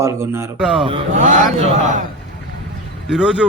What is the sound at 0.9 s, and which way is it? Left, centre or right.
Speech, right.